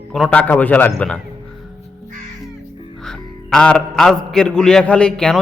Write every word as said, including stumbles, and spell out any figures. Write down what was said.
কোনো টাকা পয়সা লাগবে না। আর আজকের গুলিয়াখালী কেন?